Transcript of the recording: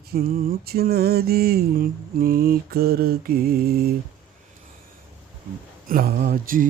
కించినది నీ కొరకే. నా.